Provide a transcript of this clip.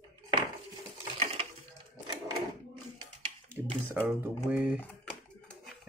Get this out of the way.